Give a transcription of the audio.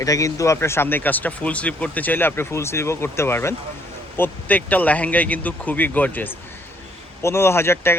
এটা কিন্তু আপনার সামনে কাজটা ফুল স্লিভ করতে চাইলে আপনি ফুল স্লিভও করতে পারবেন। প্রত্যেকটা লেহেঙ্গাই কিন্তু খুবই গর্জিয়াস। 15,000 টাকা।